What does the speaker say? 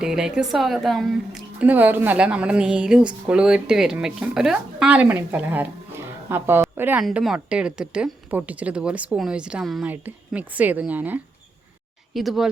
വീഡിയോയിലേക്ക് സ്വാഗതം. ഇന്ന് വേറൊന്നല്ല, നമ്മുടെ നീലു സ്കൂൾ വിട്ട് വരുമ്പോഴേക്കും ഒരു 4 മണി പലഹാരം. അപ്പോൾ ഒരു 2 മുട്ട എടുത്തിട്ട് പൊട്ടിച്ചിട്ട് ഇതുപോലെ സ്പൂൺ വെച്ചിട്ട് നന്നായിട്ട് മിക്സ് ചെയ്ത് ഞാൻ ഇതുപോലെ.